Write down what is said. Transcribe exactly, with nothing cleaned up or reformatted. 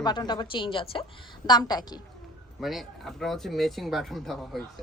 বাটনটা আবার চেঞ্জ আছে, দামটা একই। মানে আপনার হচ্ছে ম্যাচিং বাটন দেওয়া হয়েছে।